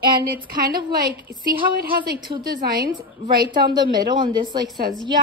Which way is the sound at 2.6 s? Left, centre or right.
Right.